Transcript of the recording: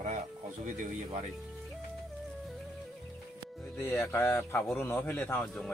Osubide oye bari. Oi de ekka paboro no pele ta ojjonge.